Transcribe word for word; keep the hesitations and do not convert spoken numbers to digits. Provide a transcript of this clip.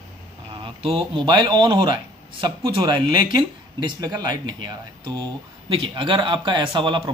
तो mobile on हो रहा है, सब कुछ हो रहा है, लेकिन डिस्प्ले का लाइट नहीं आ रहा है। तो देखिए अगर आपका ऐसा वाला प्रॉब्लम।